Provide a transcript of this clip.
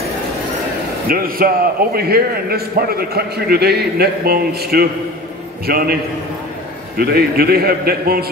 Does over here in this part of the country, do they eat neck bones too, Johnny? Do they have neck bones?